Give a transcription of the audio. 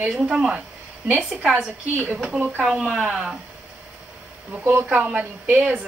Mesmo tamanho. Nesse caso aqui, eu vou colocar uma limpeza.